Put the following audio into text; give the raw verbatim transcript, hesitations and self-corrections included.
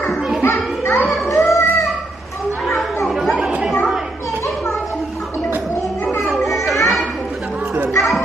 เตือน